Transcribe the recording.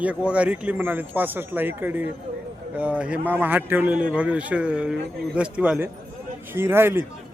एक वगा रिकली म्हणाले 65ला. इकडे हे मामा हात ठेवलेले भगवे दस्तीवाले, ही राहिली.